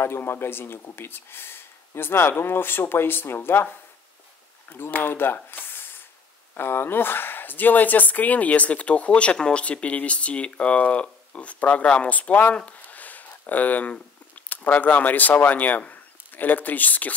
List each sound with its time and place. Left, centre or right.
0.0 s speech: left
4.7 s speech: left